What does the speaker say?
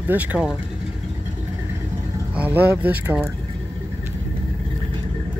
This car. I love this car.